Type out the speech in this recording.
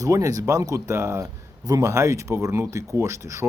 Дзвонять з банку та вимагають повернути кошти. Що